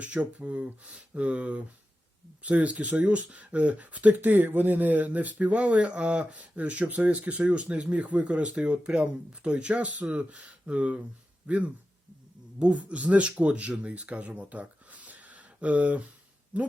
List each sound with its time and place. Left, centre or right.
0.0 s speech: right